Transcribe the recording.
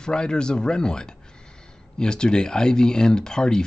Riders of Renwood. Yesterday, Ivy and Party